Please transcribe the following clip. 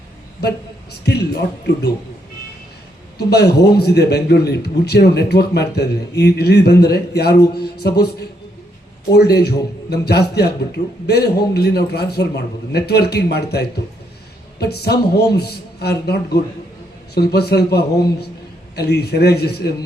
But still lot to do. ತುಂಬ homes ಇದೆ ಬೆಂಗಳೂರಲ್ಲಿ. ಮುಂಚೆ ನಾವು ನೆಟ್ವರ್ಕ್ ಮಾಡ್ತಾ ಇದ್ವಿ. ಇಲ್ಲಿ ಬಂದರೆ ಯಾರು suppose old age home ನಮ್ಗೆ ಜಾಸ್ತಿ ಆಗಿಬಿಟ್ರು, ಬೇರೆ ಹೋಮ್ನಲ್ಲಿ ನಾವು ಟ್ರಾನ್ಸ್ಫರ್ ಮಾಡ್ಬೋದು. ನೆಟ್ವರ್ಕಿಂಗ್ ಮಾಡ್ತಾ ಇತ್ತು. But some homes are not good. ಸ್ವಲ್ಪ ಸ್ವಲ್ಪ ಹೋಮ್ಸ್ ಅಲ್ಲಿ ಸರಿಯಾಗಿ.